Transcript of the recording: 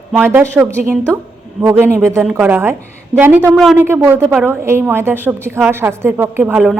ময়দার সবজি কিন্তু ভোগে নিবেদন করা হয়। জানি তোমরা অনেকে বলতে পারো এই ময়দার সবজি খাওয়া স্বাস্থ্যের পক্ষে ভালো না।